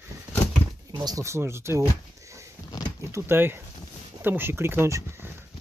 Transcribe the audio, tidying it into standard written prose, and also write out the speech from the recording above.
I mocno wsunąć do tyłu. I tutaj to musi kliknąć.